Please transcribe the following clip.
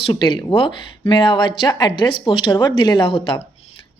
सुटेल व मेळाव्याचा ॲड्रेस पोस्टरवर दिलेला होता.